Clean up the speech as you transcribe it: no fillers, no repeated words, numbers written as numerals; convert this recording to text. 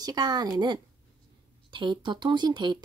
시간에는 데이터 통신 데이터.